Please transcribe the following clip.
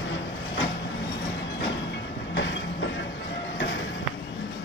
(no speech)